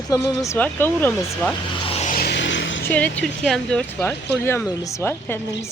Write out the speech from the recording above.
Ihlamurumuz var. Gavuramız var. Şöyle Türkiye'm 4 var. Polyamımız var. Pembemiz.